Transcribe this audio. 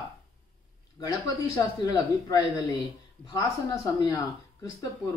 ಗಣಪತಿ ಶಾಸ್ತ್ರಿಗಳ ಅಭಿಪ್ರಾಯದಲ್ಲಿ ಭಾಸನ ಸಮಯ ಕ್ರಿಸ್ತಪೂರ್ವ.